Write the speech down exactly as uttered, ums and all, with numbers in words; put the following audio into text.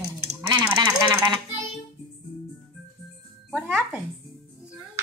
Banana, banana, banana, banana. What happened?